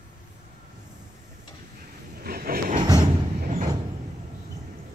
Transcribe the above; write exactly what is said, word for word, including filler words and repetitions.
(no speech)